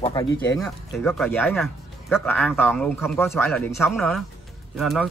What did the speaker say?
Hoặc là di chuyển á, thì rất là dễ nha, rất là an toàn luôn, không có phải là điện sống nữa đó. Cho nên nó.